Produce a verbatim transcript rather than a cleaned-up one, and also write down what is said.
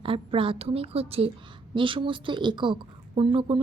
আর প্রাথমিক হচ্ছে যে সমস্ত একক অন্য কোনো।